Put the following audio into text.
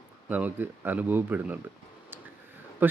നമുക്ക് അനുഭവപ്പെടുന്നുണ്ട്.